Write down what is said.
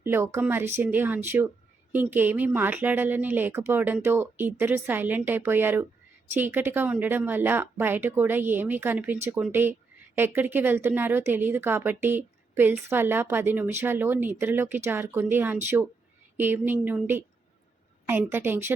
లోకం మరిచింది హన్షు. ఇంకేమీ మాట్లాడాలని లేకపోవడంతో ఇద్దరూ సైలెంట్ అయిపోయారు. చీకటిగా ఉండడం వల్ల బయట కూడా ఏమీ కనిపించకుంటే ఎక్కడికి వెళ్తున్నారో తెలియదు కాబట్టి పిల్స్ వల్ల 10 నిమిషాల్లో నిద్రలోకి జారుకుంది హన్షు. ఈవినింగ్ నుండి ఎంత టెన్షన్.